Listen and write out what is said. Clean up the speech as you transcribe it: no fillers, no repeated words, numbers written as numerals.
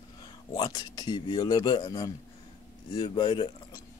Watch TV a little bit and then you write it.